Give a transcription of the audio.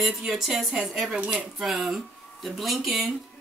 If your test has ever went from the blinking